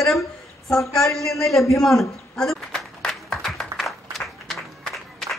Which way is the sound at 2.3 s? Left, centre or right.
Centre.